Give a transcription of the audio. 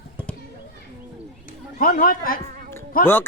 Khon hoi pai. Khon.